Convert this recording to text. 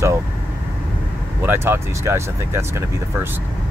So when I talk to these guys, I think that's going to be the first